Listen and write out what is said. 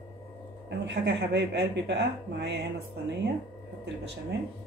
أول حاجة يا حبايب قلبي بقى معايا هنا الصينية، أحط البشاميل.